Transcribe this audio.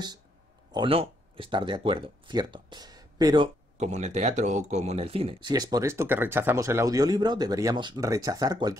O no estar de acuerdo, cierto. Pero, como en el teatro o como en el cine, si es por esto que rechazamos el audiolibro, deberíamos rechazar cualquier